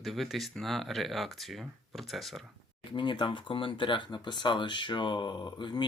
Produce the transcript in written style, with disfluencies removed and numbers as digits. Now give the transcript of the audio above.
Дивитись на реакцію процесора. Як мені там в коментарях написали, що в